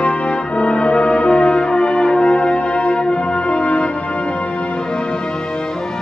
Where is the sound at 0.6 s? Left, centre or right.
Left.